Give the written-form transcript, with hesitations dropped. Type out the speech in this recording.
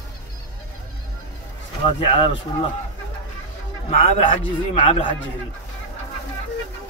صلاتي على رسول الله. معابر حق جفري، معابر حق جفري.